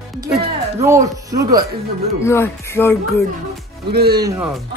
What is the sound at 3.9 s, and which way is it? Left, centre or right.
Speech, right.